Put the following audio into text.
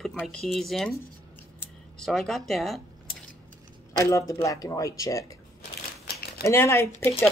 Put my keys in. So I got that. I love the black and white check. And then I picked up